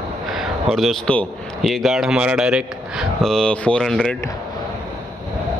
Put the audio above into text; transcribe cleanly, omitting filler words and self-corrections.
और दोस्तों ये गार्ड हमारा डायरेक्ट 400।